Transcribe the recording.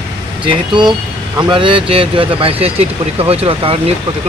যেহেতু আমরা যে 2022-এ এসটিইটি পরীক্ষা হয়েছিল, তার নিয়োগ।